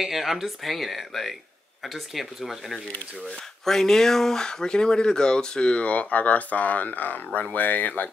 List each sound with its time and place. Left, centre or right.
0.0 s speech: centre
3.6 s speech: centre; by 8.1 s left